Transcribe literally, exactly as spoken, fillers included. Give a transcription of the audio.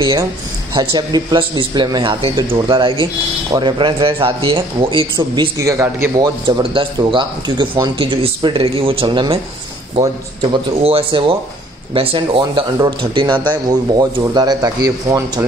है H F D plus display में आती है तो जोरदार आएगी। और रेफरेंस रेस आती है वो एक सौ बीस गीगा कार्ड की बहुत ज़बरदस्त होगा, क्योंकि फ़ोन की जो स्पीड रहेगी वो चलने में बहुत ज़बरदस्त। वो ऐसे वो based on the Android thirteen आता है, वो भी बहुत ज़ोरदार है, ताकि ये फ़ोन चलने।